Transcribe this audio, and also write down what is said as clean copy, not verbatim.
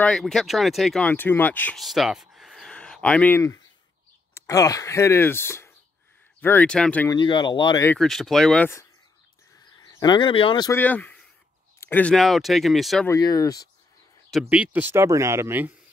We kept trying to take on too much stuff. I mean, oh, it is very tempting when you got a lot of acreage to play with. And I'm going to be honest with you, it has now taken me several years to beat the stubborn out of me.